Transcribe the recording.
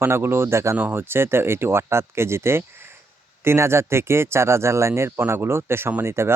পোনাগুলো দেখানো হচ্ছে। তো এটি অর্থাৎ কেজিতে 3000 থেকে 4000 লাইনের পোনাগুলো। তো সম্মানিত।